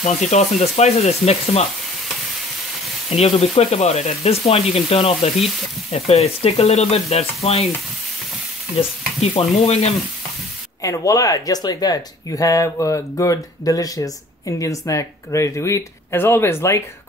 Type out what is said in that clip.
Once you toss in the spices, just mix them up. And you have to be quick about it. At this point, you can turn off the heat. If they stick a little bit, that's fine. Just keep on moving them. And voila, just like that, you have a good, delicious Indian snack ready to eat. As always, like,